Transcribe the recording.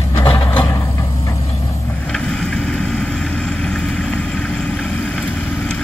(no speech)